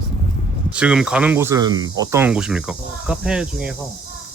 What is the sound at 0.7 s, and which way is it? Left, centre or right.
Speech, centre.